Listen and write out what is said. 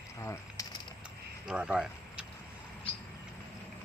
อร่อยอร่อย